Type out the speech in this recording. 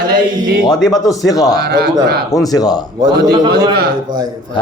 গদিবা তো সিগা, কোন সিগা?